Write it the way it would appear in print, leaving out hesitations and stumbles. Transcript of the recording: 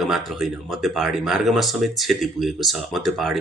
मात्र होइन, मध्य पहाडी मार्गमा समेत क्षति पुगेको छ। मध्य पहाडी।